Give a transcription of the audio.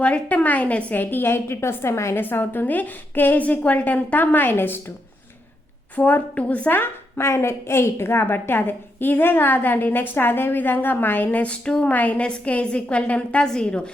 To -8. ఈ 8 ఇటు వస్తే మైనస్ అవుతుంది. కే is equal to ఎంత? -2. 4 2 జా -8 కాబట్టి అదే. ఇదే కాదండి, నెక్స్ట్ అదే విధంగా -2 minus k is equal ఎంత? 0.